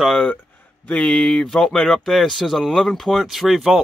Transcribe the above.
So the voltmeter up there says 11.3 volts.